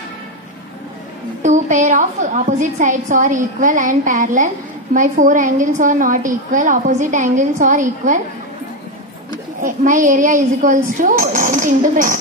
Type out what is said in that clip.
Two pair of opposite sides are equal and parallel. My four angles are not equal. Opposite angles are equal. My area is equals to length into breadth.